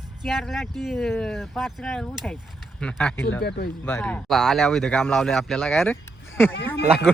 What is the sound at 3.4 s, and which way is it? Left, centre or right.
Speech, left.